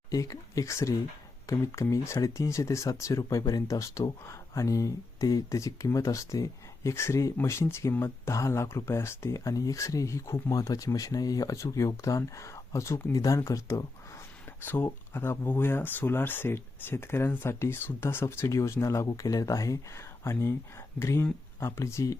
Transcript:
एक एक्सरे कमीत कमी 350 ते 700 रुपयापर्यंत असतो आणि ते त्याची किंमत असते. एक्सरे मशीनची किंमत 10 लाख रुपये असते आणि एक्सरे ही खूप महत्त्वाची मशीन आहे. हे अचूक योगदान, अचूक निदान करतं. सो आता बघूया सोलार सेट. शेतकऱ्यांसाठी सुद्धा सबसिडी योजना लागू केल्यात आहे आणि ग्रीन आपली जी.